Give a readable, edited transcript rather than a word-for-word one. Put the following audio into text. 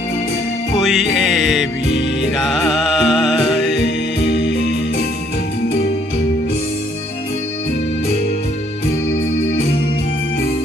开的未来。